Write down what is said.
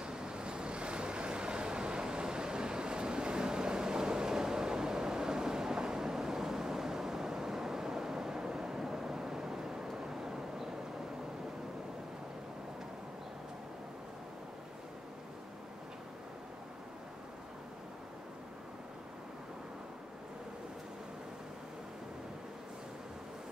(no speech)